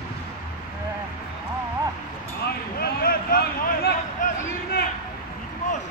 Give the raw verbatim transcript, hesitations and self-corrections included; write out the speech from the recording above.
Hayır, hayır, hayır. Gel yerine.